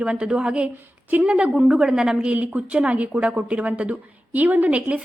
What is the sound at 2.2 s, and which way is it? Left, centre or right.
A woman's voice, right.